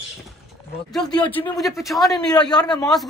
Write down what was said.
जल्दी आओ जिमी, मुझे पहचान ही नहीं रहा यार, मैं मास्क।